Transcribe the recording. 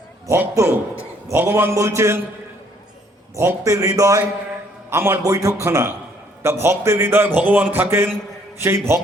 ভক্ত, ভগবান বলছেন ভক্তের হৃদয় আমার বৈঠকখানা। তা ভক্তের হৃদয় ভগবান থাকেন, সেই ভক্ত।